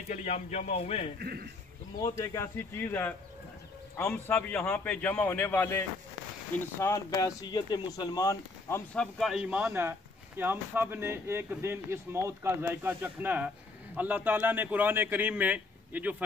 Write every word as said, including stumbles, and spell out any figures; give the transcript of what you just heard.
के लिए हम जमा हुए हैं। तो मौत एक ऐसी चीज़ है, हम सब यहाँ पे जमा होने वाले इंसान बहैसियत मुसलमान, हम सब का ईमान है कि हम सब ने एक दिन इस मौत का जायका चखना है। अल्लाह ताला ने कुरान करीम में ये जो।